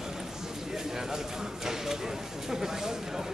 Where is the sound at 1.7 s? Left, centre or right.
Centre.